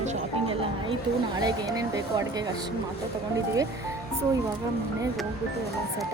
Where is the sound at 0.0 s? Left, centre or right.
Centre.